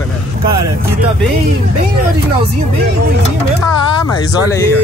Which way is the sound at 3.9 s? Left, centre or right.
Centre.